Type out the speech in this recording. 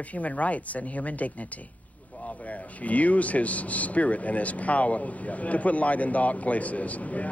Human rights and human dignity. Arthur Ashe. He used his spirit and his power to put light in dark places.